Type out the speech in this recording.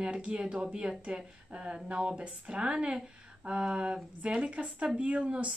Energije dobijate na obe strane, velika stabilnost.